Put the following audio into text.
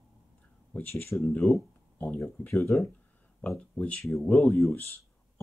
which you shouldn't do on your computer, but which you will use.